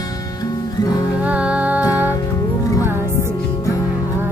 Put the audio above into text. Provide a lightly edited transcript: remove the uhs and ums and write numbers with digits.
Aku masih.